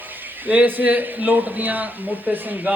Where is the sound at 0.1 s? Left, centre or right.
Right.